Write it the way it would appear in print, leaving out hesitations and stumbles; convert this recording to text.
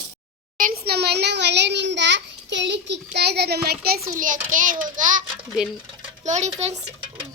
Friends, ನಮ್ಮ ಅಣ್ಣ ಒಲೆನಿಂದ ಚಳಿ ಕಿಕ್ತಾ ಇದ್ದಾನೆ ಮೊಟ್ಟೆ ಸುಲಿಯಕ್ಕೆ ಇವಾಗ. ನೋಡಿ ಫ್ರೆಂಡ್ಸ್.